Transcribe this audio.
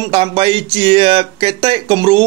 ដើម្បីជាគតិគំរូ។